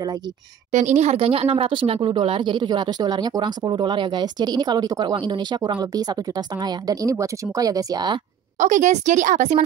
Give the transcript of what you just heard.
Lagi. Dan ini harganya 690 dolar, jadi 700 dolarnya kurang 10 dolar ya guys. Jadi ini kalau ditukar uang Indonesia kurang lebih 1,5 juta ya. Dan ini buat cuci muka ya guys ya. Oke guys, jadi apa sih